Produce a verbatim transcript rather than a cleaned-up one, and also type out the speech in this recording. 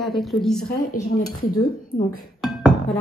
Avec le liseré, et j'en ai pris deux. Donc voilà.